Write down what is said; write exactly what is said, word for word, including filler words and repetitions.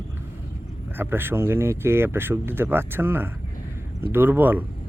আপনার সঙ্গিনীকে আপনি সুখ দিতে পারছেন না, দুর্বল।